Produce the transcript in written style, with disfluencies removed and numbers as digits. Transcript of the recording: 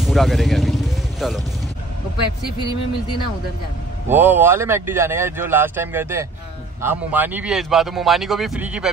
पूरा करेंगे अभी। चलो। वो पेप्सी फ्री में मिलती ना, उधर जाना। वो वाले मैकडी जाने का जो लास्ट टाइम गए थे। हाँ, मुमानी भी है इस बार, तो मुमानी को भी फ्री की।